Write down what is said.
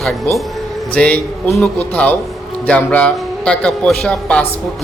থাকবো যে অন্য কোথাও যে আমরা টাকা পয়সা পাসপোর্ট।